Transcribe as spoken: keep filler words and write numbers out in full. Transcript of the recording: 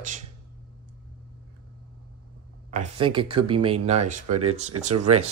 I think it could be made nice, but it's, it's a risk.